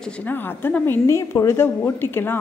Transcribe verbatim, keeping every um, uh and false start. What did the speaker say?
அதை நம்ம இன்னைய பொழுதை ஓட்டிக்கலாம்.